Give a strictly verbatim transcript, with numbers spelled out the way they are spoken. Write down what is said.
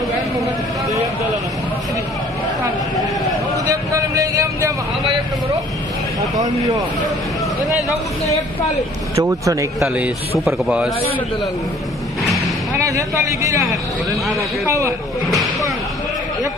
ચૌદ એકતાલીસ લઈ એમ જેમ આમાં એક નંબર હો. એના ચૌદ ને એકતાલીસ. ચૌદસો ને એકતાલીસ, સુપર કપાસ. આના છેતાલીસ કર્યા છે, એકાવન.